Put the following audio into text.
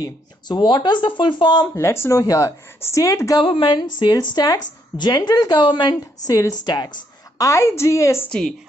So what is the full form? Let's know here. State Government Sales Tax, General Government Sales Tax. IGST.